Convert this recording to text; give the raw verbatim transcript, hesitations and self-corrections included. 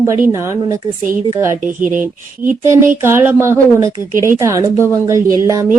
நான் உனக்கு செய்து காட்டுகிறேன். இத்தனை காலமாக உனக்கு கிடைத்த அனுபவங்கள் எல்லாமே.